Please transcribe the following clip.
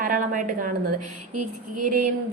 ധാരാളമായിട്ട് കാണുന്നത്. ഈ ചീരയും.